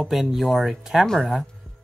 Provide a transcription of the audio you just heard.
Open your camera.